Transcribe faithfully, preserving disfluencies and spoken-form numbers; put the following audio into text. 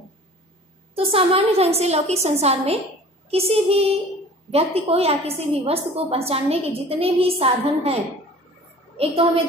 तो सामान्य ढंग से लौकिक संसार में किसी भी व्यक्ति को या किसी भी वस्तु को पहचानने के जितने भी साधन हैं, एक तो हमें।